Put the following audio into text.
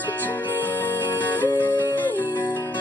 What you mean.